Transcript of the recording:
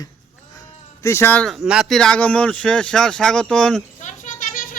তিশার নাতির আগমন, শেষ স্বাগতন।